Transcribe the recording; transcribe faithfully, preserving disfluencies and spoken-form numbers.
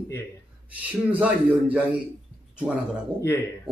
예, 심사위원장이 주관하더라고. 예.